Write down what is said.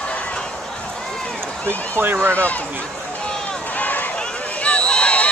A big play right out the gate.